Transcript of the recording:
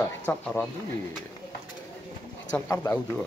حتى الأراضي، حتى الأرض عاودوها.